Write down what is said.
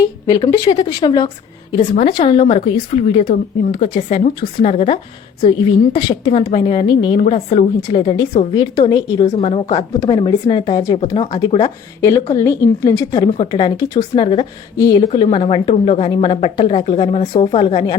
Welcome to Shwetakrishna vlogs. ఈరోజు మన ఛానల్లో మరొక యూస్ఫుల్ వీడియోతో మీ ముందుకు వచ్చేసాను. చూస్తున్నారు కదా, సో ఇవి ఇంత శక్తివంతమైనవని నేను కూడా అస్సలు ఊహించలేదండి. సో వీటితోనే ఈరోజు మనం ఒక అద్భుతమైన మెడిసిన్ అనేది తయారు చేయబోతున్నాం. అది కూడా ఎలుకల్ని ఇంటి నుంచి తరిమి కొట్టడానికి. చూస్తున్నారు కదా, ఈ ఎలుకలు మన వంట రూమ్లో కానీ, మన బట్టల ర్యాకులు కానీ, మన సోఫాలు కానీ,